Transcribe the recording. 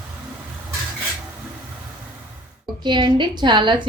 Okay అండి, చాలా.